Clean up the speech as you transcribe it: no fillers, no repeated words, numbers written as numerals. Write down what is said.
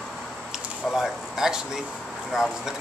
Well, I was looking.